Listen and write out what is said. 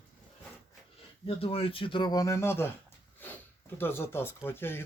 Я думаю, ці дрова не треба туди затаскувати. Я їх